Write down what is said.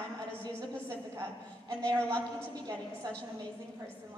At Azusa Pacifica, and they are lucky to be getting such an amazing person.